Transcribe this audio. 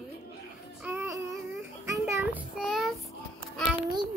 I'm downstairs. I need.